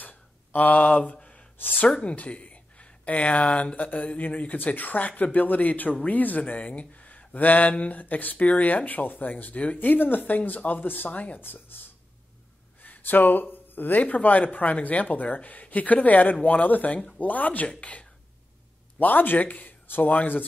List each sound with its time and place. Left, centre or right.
0.0 s a sound: left
1.1 s gasp: centre
2.0 s speech: left
11.4 s speech: left
18.9 s speech: left